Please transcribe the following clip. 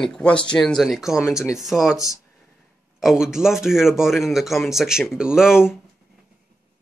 Any questions, any comments, any thoughts, I would love to hear about it in the comment section below.